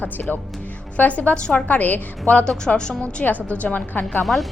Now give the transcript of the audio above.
ছিল। ফ্যাসিবাদ সরকারে পলাতক স্বরাষ্ট্রমন্ত্রী আসাদুজ্জামান খান কামাল।